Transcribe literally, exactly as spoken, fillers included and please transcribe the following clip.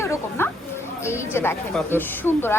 এরকম না? এই যে দেখেন কি সুন্দর।